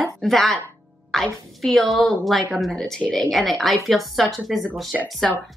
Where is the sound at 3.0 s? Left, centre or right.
Centre.